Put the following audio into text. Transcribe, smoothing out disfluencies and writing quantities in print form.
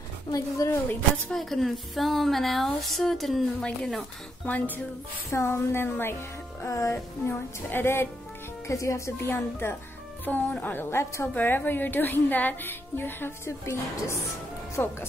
Like literally, that's why I couldn't film, and I also didn't like, you know, want to film and like, you know, to edit, because you have to be on the phone or the laptop, wherever you're doing that, you have to be just focused.